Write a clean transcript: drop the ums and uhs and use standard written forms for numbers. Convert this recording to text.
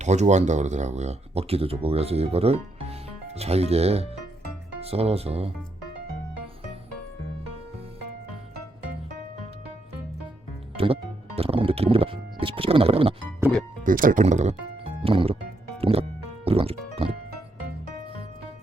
더 좋아한다 그러더라고요. 먹기도 좋고. 그래서 이거를 잘게 썰어서.